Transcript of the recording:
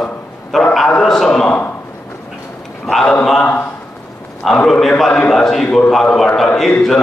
तर आजसम्म भारतमा हाम्रो नेपाली भाषी गोर्खाहरूबाट एकजना।